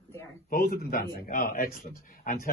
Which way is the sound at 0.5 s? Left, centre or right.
Left.